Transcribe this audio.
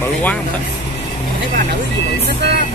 Bự quá không? Thấy ba nữ gì bự hết á.